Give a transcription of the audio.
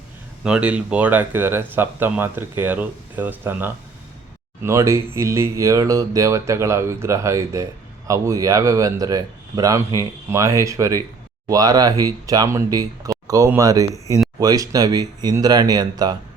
ನೋಡಿ, ಇಲ್ಲಿ ಬೋರ್ಡ್ ಹಾಕಿದ್ದಾರೆ, ಸಪ್ತ ಮಾತೃಕೆಯರು ದೇವಸ್ಥಾನ. ನೋಡಿ, ಇಲ್ಲಿ 7 ದೇವತೆಗಳ ವಿಗ್ರಹ ಇದೆ. ಅವು ಯಾವ್ಯಾವೆಂದರೆ ಬ್ರಾಹ್ಮಿ, ಮಹೇಶ್ವರಿ, ವಾರಾಹಿ, ಚಾಮುಂಡಿ, ಕೌಮಾರಿ, ವೈಷ್ಣವಿ, ಇಂದ್ರಾಣಿ ಅಂತ.